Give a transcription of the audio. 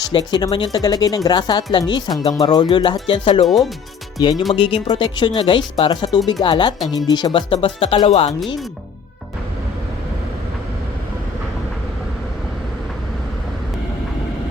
Lexi naman yung tagalagay ng grasa at langis hanggang marolyo lahat yan sa loob. Yan yung magiging protection niya guys para sa tubig alat nang hindi siya basta-basta kalawangin.